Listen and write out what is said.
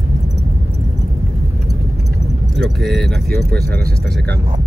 Lo que nació pues ahora se está secando.